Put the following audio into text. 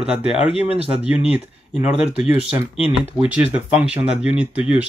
That the arguments that you need in order to use seminit, which is the function that you need to use